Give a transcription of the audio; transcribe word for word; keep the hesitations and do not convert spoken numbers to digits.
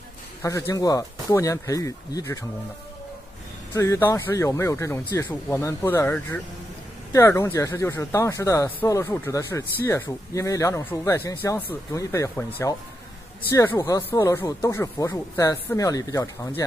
它是经过多年培育移植成功的。至于当时有没有这种技术，我们不得而知。第二种解释就是，当时的娑罗树指的是七叶树，因为两种树外形相似，容易被混淆。七叶树和娑罗树都是佛树，在寺庙里比较常见。